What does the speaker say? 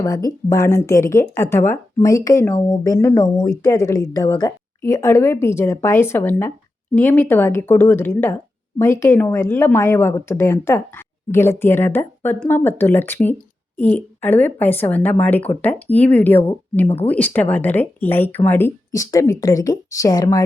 ಬಾಣಂತಿಯರಿಗೆ ಅಥವಾ ಮೈಕೈ ನೋವು, ಬೆನ್ನು ನೋವು ಇತ್ಯಾದಿಗಳಿದ್ದಾವಾಗ ಈ ಅಳವೆ ಬೀಜದ ಪಾಯಸವನ್ನು ನಿಯಮಿತವಾಗಿ ಕೊಡುವುದರಿಂದ ಮೈಕೈ ನೋವೆಲ್ಲ ಮಾಯವಾಗುತ್ತದೆ ಅಂತ ಗೆಳತಿಯರಾದ ಪದ್ಮ ಮತ್ತು ಲಕ್ಷ್ಮಿ ಈ ಅಳವೆ ಪಾಯಸವನ್ನು ಮಾಡಿಕೊಟ್ಟ ಈ ವಿಡಿಯೋವು ನಿಮಗೂ ಇಷ್ಟವಾದರೆ ಲೈಕ್ ಮಾಡಿ, ಇಷ್ಟ ಮಿತ್ರರಿಗೆ ಶೇರ್ ಮಾಡಿ.